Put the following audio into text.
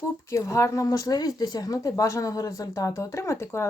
Кубків — гарна можливість досягнути бажаного результату, отримати.